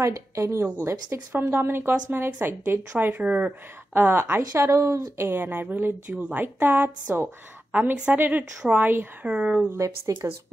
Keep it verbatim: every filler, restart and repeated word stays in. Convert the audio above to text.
Any lipsticks from Dominique Cosmetics. I did try her uh, eyeshadows and I really do like that, so I'm excited to try her lipstick as well.